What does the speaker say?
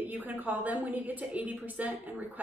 You can call them when you get to 80% and request.